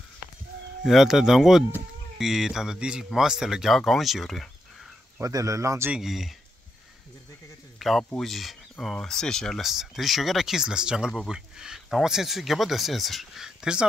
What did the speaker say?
ཡ་ད་མདང་དགོང་གི་ད་ལྟ་འདི་མཱས་དེ་ལ་རྒྱ་གར་གང་ཞིག་ཡོད་རེད། འོ་དེ་ལ་གླང་ཆེན་གྱི་རྒྱ་གར་སྤུ་གུ་ཅིག་བསད་བཞག་ལ། དེ་རིང་ཞོགས་ཀས་ར་ཁྱིས་ལ་ཇང་གལ་བ་བུ། མདང་དགོང་མཚན་ཚོད་8པ་དང་བསད་ཟེར། དེ་རིང་སང་